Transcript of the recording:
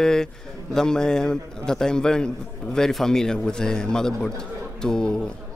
That I'm very, very familiar with the motherboard to.